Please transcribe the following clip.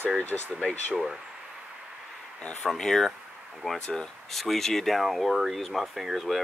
Just to make sure. And from here, I'm going to squeegee it down or use my fingers, whatever.